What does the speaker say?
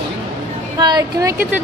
Hi, can I get the